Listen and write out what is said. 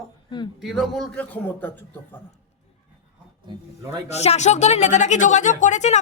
তৃণমূলকে ক্ষমতাচ্যুত করা। শাসক দলের নেতারা কি যোগাযোগ করেছেন?